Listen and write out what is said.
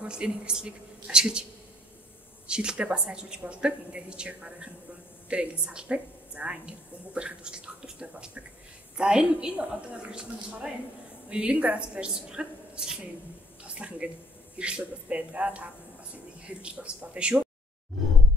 Тохиолдолд энэ хэрэгслийг ашиглаж шидэлтээ бас сайжруулж болдог. Ингээ хийчихээр гарынх нь хөрөө бүгдээрээ ингээд салдаг. За, ингээд бөмбөг барихад хүртэл тогтвортой болдог. За, энэ одоо хэрэгсэл маань болохоор энэ 90 градус барьж сурахад туслах юм туслах ингээд хэрэгслүүд бас байдаг. Та бүхэн бас энийг хэрэглэж бас болно шүү.